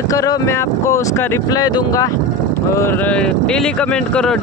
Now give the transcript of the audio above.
करो, मैं आपको उसका रिप्लाई दूंगा। और डेली कमेंट करो।